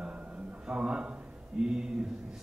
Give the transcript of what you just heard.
Fala e.